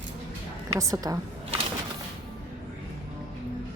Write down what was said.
Красота.